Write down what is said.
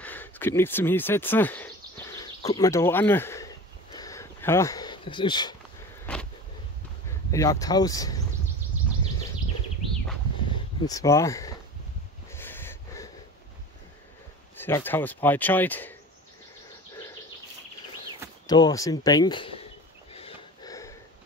Es gibt nichts zum Hinsetzen. Guck mal da an. Ja, das ist ein Jagdhaus. Und zwar das Jagdhaus Breitscheid. Da sind Bänke.